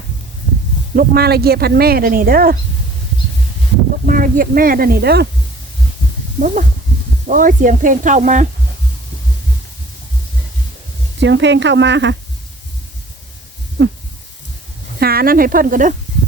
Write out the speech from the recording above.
ลุกมาละเหยียบพันแม่เดี๋ยวนี้เด้อ ลุกมาละเหยียบแม่เดี๋ยวนี้เด้อ มามาโอ้ยเสียงเพลงเข้ามา เสียงเพลงเข้ามาค่ะ หานั่นให้เพิ่นก็เด้อ